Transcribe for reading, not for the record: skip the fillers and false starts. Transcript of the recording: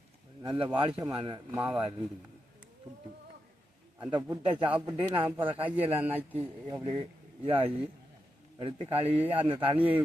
நல்ல வாலிசமான மாவாக இருந்துச்சு புட்டு. அந்த புட்டை சாப்பிட்டு நான் அப்புறம் கையெல்லாம் நக்கி அப்படி இதாகி எடுத்து கழுவி அந்த தண்ணியை.